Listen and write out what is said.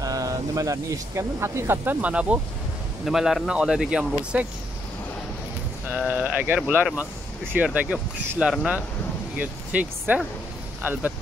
Nimalarni eshitgandim. Haqiqatdan mana bu nimalarni oladigan bo'lsak, agar bular o'sha yerdagi qushlarni tegsa, albatta.